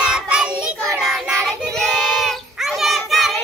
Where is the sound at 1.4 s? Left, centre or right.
Centre.